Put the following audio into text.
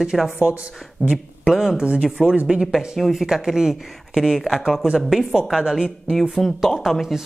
Tirar fotos de plantas e de flores bem de pertinho e fica aquela coisa bem focada ali e o fundo totalmente